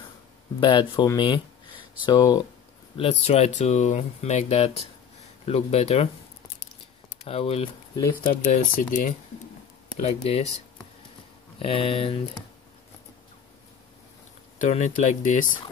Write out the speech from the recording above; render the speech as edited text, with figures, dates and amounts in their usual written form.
bad for me, so let's try to make that look better. I will lift up the LCD like this and turn it like this.